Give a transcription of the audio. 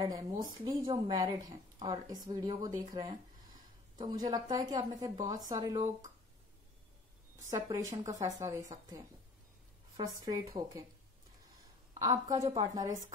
है, मोस्टली जो मैरिड हैं और इस वीडियो को देख रहे हैं, तो मुझे लगता है कि आप में से बहुत सारे लोग सेपरेशन का फैसला ले सकते हैं फ्रस्ट्रेट होके। आपका जो पार्टनर है इस